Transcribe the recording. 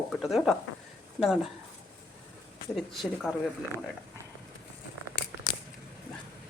ഉപ്പിട്ടത് കേട്ടോ. പിന്നെ വേണ്ട, ഒരു ഇച്ചിരി കറിവേപ്പിലയും കൂടെ ഇടാം.